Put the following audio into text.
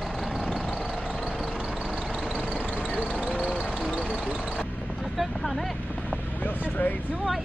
Just don't panic. Wheel straight. You're all right.